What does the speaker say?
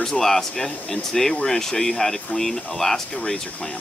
Alaska, and today we're going to show you how to clean Alaska razor clam.